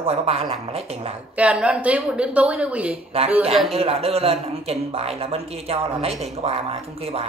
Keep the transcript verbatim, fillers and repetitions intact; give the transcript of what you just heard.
Quay có ba lần mà lấy tiền lợi. Cái anh đó anh thiếu điếm túi đó quý vị. Là cái dạng như là đưa lên ăn trình bày là bên kia cho là ừ. lấy tiền của bà, mà trong khi bà.